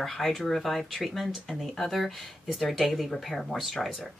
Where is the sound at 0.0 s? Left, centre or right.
Centre.